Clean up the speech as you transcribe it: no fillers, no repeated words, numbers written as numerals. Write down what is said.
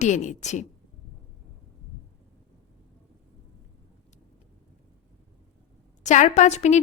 নিচ্ছি। 4-5 মিনিট।